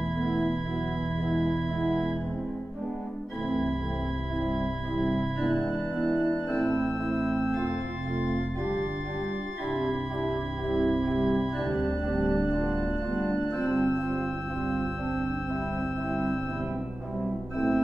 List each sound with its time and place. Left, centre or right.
0.2 s music: centre
4.5 s organ: centre
5.5 s organ: centre
6.5 s organ: centre
9.8 s organ: centre
11.8 s organ: centre
17.6 s organ: centre